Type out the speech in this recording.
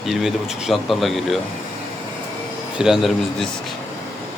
27,5 jantlarla geliyor. Frenlerimiz disk.